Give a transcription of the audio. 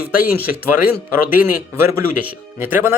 Та інших тварин родини верблюдячих. Не треба.